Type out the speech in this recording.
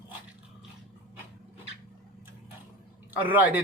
อร่อยเด็ด